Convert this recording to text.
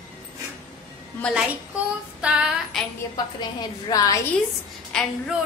मलाई कोफ्ता एंड ये पक रहे हैं राइस एंड।